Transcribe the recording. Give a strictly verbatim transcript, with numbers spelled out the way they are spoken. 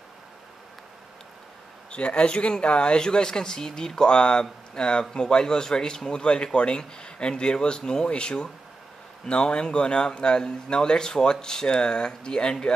So yeah, as you can, uh, as you guys can see, the uh, uh, mobile was very smooth while recording and there was no issue. Now I'm gonna, uh, now let's watch uh, the end.